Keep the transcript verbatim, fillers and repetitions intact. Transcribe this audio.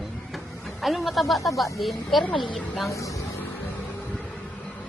Ano, mataba-taba din, pero maliit lang.